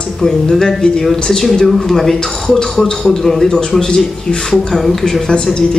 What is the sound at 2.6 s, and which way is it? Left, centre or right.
Speech, centre.